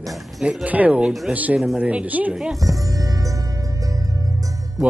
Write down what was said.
It killed the cinema industry. It did, yeah.